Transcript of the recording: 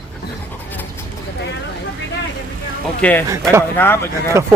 โอเค ไปก่อนครับไปก่อนครับ